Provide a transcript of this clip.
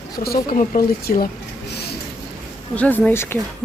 З кросовками пролетіла. Вже знижки.